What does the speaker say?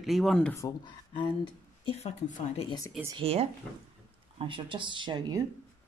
Wonderful. And if I can find it, yes, it is here. I shall just show you.